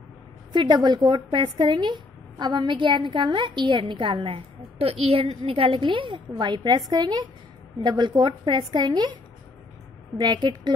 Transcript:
फिर double quote press करेंगे। अब हमें क्या निकालना है, ईयर निकालना है। तो ईयर निकालने के लिए वाई प्रेस करेंगे, double quote press करेंगे, ब्रैकेट।